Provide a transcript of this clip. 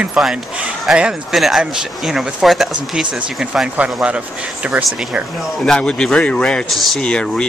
Find. I haven't been, I'm, you know, with 4,000 pieces, you can find quite a lot of diversity here. And that would be very rare to see a